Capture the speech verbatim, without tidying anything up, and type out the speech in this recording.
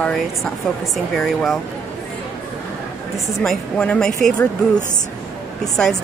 Sorry, it's not focusing very well. This is my one of my favorite booths besides